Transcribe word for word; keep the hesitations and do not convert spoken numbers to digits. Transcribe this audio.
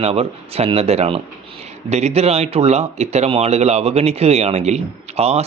അവർ സന്നദ്ധരാണ്. ദരിദ്രരായിട്ടുള്ള ഇത്തരം ആളുകളെ അവഗണിക്കുകയാണെങ്കിൽ ആ.